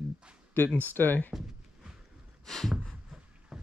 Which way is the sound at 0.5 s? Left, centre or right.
Left.